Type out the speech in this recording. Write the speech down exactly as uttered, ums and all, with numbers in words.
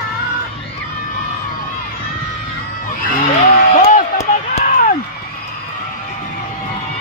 Bos, tambahkan.